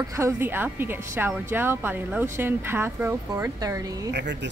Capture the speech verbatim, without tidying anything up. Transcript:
Cozy Up, you get shower gel, body lotion, bathrobe for thirty. I heard this.